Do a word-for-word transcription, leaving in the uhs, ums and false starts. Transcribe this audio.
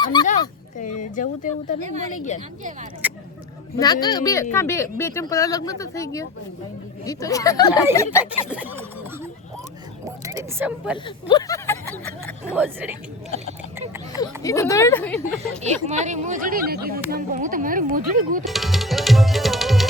સમજા કે જવું તેવું તો નહીં બોલી ગયા. ના, કે બે કા બે બે ચંપલ અલગ નતા થઈ ગયા ઈ તો. સંપલ મોજડી. ઈ તો દોડ. એક મારી મોજડી ને એક એનું સંપલ. હું તો મારી મોજડી ગોત.